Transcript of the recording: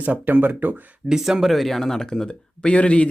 September to December വരെയാണ് നടക്കുന്നത്. അപ്പോൾ ഈ ഒരു രീതി.